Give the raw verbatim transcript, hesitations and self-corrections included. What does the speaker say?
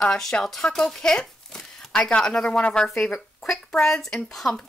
uh, shell taco kit. I got another one of our favorite quick breads in pumpkin.